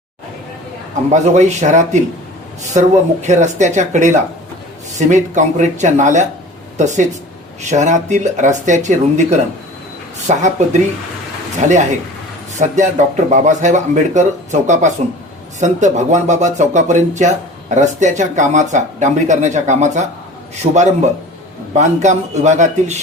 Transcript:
अंबाजोगाई शहरातील सर्व मुख्य रस्त्याच्या कडेला सिमेंट कॉन्क्रीटच्या नाल्या तसेच शहरातील रस्त्याचे रुंदीकरण सहा पदरी झाले आहे. सध्या डॉक्टर बाबासाहेब आंबेडकर चौकापासून संत भगवान बाबा चौकापर्यंतच्या रस्त्याच्या कामाचा, डांबरीकरणाच्या कामाचा शुभारंभ बांधकाम विभागातील.